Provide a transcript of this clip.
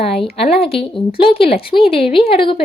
అలాగే ఇంట్లోకి లక్ష్మీదేవి అడుగు.